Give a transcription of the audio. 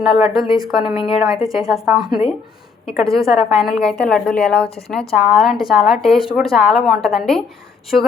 లడ్డూలు తీసుకొని మింగేయడం అయితే చేసేస్తూ ఉంది. ఇక్కడ చూసారా ఫైనల్గా అయితే లడ్డూలు ఎలా వచ్చేసినాయో. చాలా అంటే చాలా టేస్ట్ కూడా చాలా బాగుంటుందండి. షుగర్.